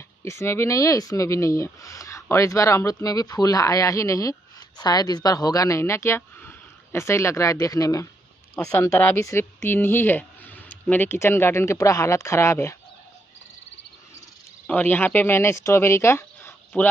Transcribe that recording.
इसमें भी नहीं है, इसमें भी नहीं है। और इस बार अमरूद में भी फूल आया ही नहीं, शायद इस बार होगा नहीं ना क्या, ऐसा ही लग रहा है देखने में। और संतरा भी सिर्फ 3 ही है। मेरे किचन गार्डन के पूरा हालत ख़राब है। और यहाँ पे मैंने स्ट्रॉबेरी का पूरा।